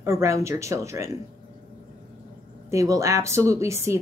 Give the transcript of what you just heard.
around your children. They will absolutely see